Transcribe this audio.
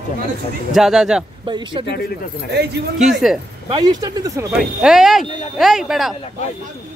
যা যা যা। ভাই স্টার্ট কি হইছে? ভাই স্টার্ট নিতেছে না ভাই। এই এই এই বেটা।